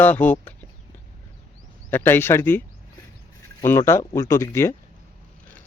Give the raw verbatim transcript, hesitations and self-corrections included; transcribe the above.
Hook একটা এই side দিয়ে, অন্যটা উল্টো দিক দিয়ে।